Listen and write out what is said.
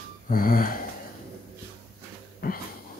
Ага.